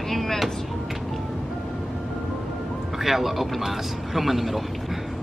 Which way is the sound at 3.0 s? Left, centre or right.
Centre.